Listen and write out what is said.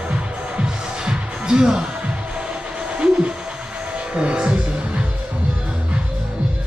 Excuse me.